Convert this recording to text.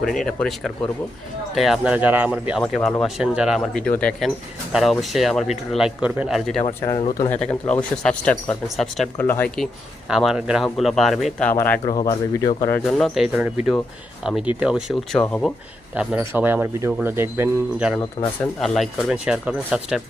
করিনি, এটা পরিষ্কার করব। তাই আপনারা যারা আমাকে ভালোবাসেন, যারা আমার ভিডিও দেখেন, তারা অবশ্যই আমার ভিডিওটা লাইক করবেন। আর যদি আমার চ্যানেলে নতুন হয়ে থাকেন তাহলে অবশ্যই সাবস্ক্রাইব করবেন। সাবস্ক্রাইব করলে হয় কি, আমার গ্রাহকগুলো বাড়বে, তা আমার আগ্রহ বাড়বে ভিডিও করার জন্য। তো এই ধরনের ভিডিও আমি দিতে অবশ্যই উৎসাহ হব। তা আপনারা সবাই আমার ভিডিওগুলো দেখবেন যারা নতুন আছেন, আর লাইক করবেন, শেয়ার করবেন, সাবস্ক্রাইব।